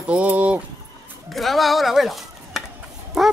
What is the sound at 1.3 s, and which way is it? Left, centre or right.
Speech, centre.